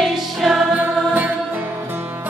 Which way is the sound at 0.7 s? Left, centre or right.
Right.